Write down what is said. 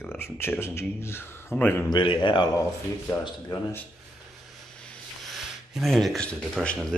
Got some chips and cheese. I'm not even really ate a lot of food, guys, to be honest. Maybe because of the depression of